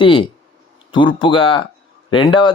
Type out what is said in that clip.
తూర్పుగా, రెండవ.